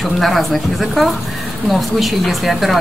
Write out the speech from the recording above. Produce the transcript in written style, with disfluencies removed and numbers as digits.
На разных языках, но в случае, если оператор